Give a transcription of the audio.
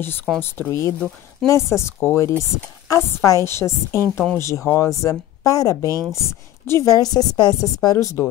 Desconstruído nessas cores, as faixas em tons de rosa, parabéns, diversas peças para os doces.